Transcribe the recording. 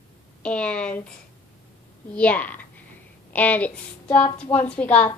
And yeah. And it stopped once we got